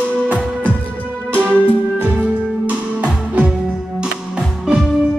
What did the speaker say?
(no speech)